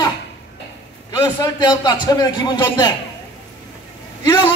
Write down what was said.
그거 쓸데없다. 처음에는 기분 좋은데 이러고.